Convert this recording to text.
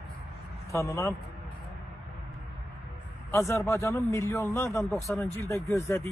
Tanınan Azərbaycanın milyonlarla 90-cı ildə gözlədiyi.